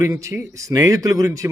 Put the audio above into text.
గురించి, స్నేహితుల గురించి.